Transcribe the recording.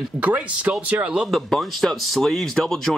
Great sculpts here. I love the bunched up sleeves, double joint.